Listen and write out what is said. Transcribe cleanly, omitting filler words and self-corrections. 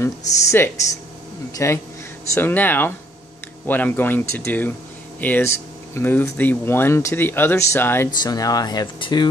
6. Okay, so now what I'm going to do is move the 1 to the other side. So now I have 2